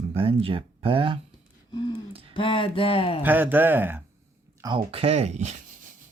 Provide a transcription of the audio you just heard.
Będzie P. PD. PD. Okej.